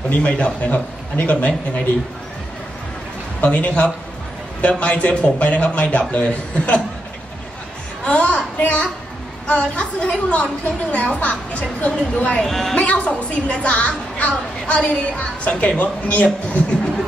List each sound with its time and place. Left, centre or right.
0.1 s a woman's voice: left
3.3 s a woman's voice: left
8.0 s a sound: left
9.5 s a woman's voice: left
12.4 s a woman's voice: centre
12.7 s a woman's voice: left